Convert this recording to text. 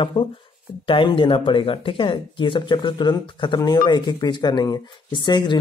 आपको टाइम देना पड़ेगा, ठीक है। ये सब चैप्टर तुरंत खत्म नहीं होगा, एक एक पेज का नहीं है। इससे।